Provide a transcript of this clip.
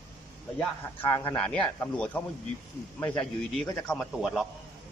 ระยะทางขนาดเนี้ยตำรวจเขาไม่ใช่อยู่ดีๆก็จะเข้ามาตรวจหรอก